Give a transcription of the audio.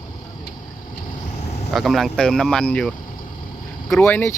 ก็กำลังเติมน้ำมันอยู่ กรวยนี่